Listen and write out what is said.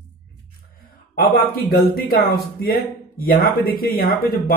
अब आपकी गलती कहां हो सकती है, यहां पे देखिए, यहां पे जो